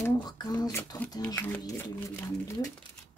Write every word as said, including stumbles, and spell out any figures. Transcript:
quinze au trente et un janvier deux mille vingt-deux.